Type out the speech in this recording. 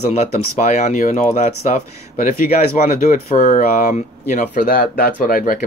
And let them spy on you and all that stuff. But if you guys want to do it for, you know, for that, that's what I'd recommend.